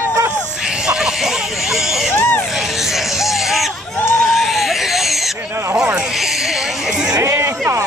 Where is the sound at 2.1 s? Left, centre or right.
Left.